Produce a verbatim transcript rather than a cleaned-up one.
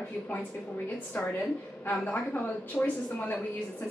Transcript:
A few points before we get started. Um, the acapella choice is the one that we use at.